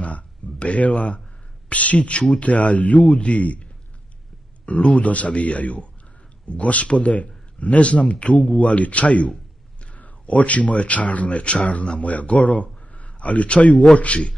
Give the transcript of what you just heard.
Bela, psi ćute, a ljudi ludo zavijaju. Gospode, ne znam tugu, ali čaju. Oči moje čarne, čarna moja goro, ali čaju oči.